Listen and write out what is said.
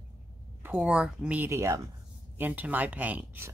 pour medium into my paints.